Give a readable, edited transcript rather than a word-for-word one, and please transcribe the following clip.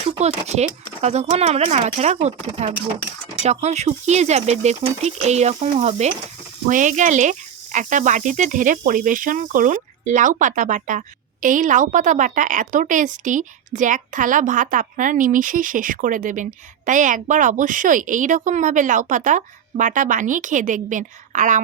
শুকোচ্ছে ততক্ষণ আমরা নাড়াচাড়া করতে থাকবো। যখন শুকিয়ে যাবে দেখুন ঠিক এই রকম হবে। হয়ে গেলে একটা বাটিতে ঢেলে পরিবেশন করুন লাউ পাতা বাটা। এই লাউ পাতা বাটা এত টেস্টি যে এক থালা ভাত আপনারা নিমিষেই শেষ করে দেবেন। তাই একবার অবশ্যই এই রকমভাবে লাউ পাতা বাটা বানিয়ে খেয়ে দেখবেন। আর।